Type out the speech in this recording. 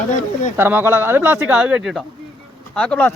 തെർമോക്കോള അത് പ്ലാസ്റ്റിക്, അത് കെട്ടിട്ടോ, അതൊക്കെ പ്ലാസ്റ്റിക്.